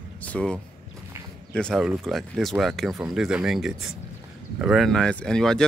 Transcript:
So this is how it look like. This is where I came from. This is the main gate. Very nice. And you are just